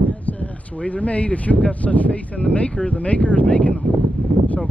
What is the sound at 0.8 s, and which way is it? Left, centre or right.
Speech, left.